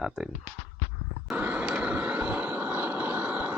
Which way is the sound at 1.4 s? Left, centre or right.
Right.